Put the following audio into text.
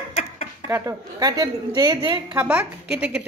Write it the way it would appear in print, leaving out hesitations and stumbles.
কাটো, কাটে যে যে খাবা কেটে কেটে।